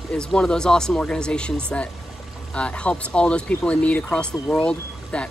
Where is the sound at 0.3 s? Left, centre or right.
Centre.